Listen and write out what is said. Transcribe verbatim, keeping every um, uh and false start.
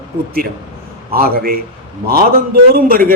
உத்திரம். ஆகவே மாதந்தோறும் வருகிற.